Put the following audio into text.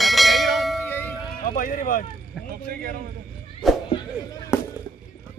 कह ही रहा हूँ। अब भाई तेरी बात। कब से कह रहा हूँ मैं तो।